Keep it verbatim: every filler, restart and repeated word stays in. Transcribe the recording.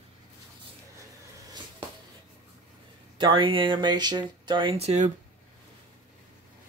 Darting animation, darting tube.